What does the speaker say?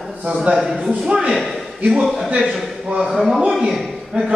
Создать эти условия. И вот, опять же, по хронологии, мы